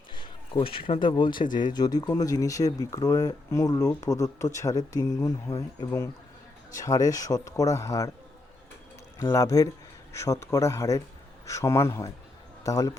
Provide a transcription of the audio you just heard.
কোশ্চেনটাতে বলছে যে যদি কোনো জিনিসের বিক্রয় মূল্য প্রদত্ত ছাড়ের 3 গুণ হয় এবং ছাড়ের শতকরা হার লাভের শতকরা হারের সমান হয়, তাহলে।